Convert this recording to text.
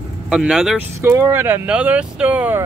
Another score at another store.